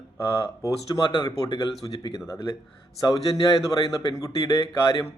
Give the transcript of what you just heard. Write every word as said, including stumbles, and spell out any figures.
ആ, പോസ്റ്റ്മോർട്ടം റിപ്പോർട്ടുകൾ സൂചിപ്പിക്കുന്നത്. അതിൽ സൗജന്യ എന്ന് പറയുന്ന പെൺകുട്ടിയുടെ കാര്യം.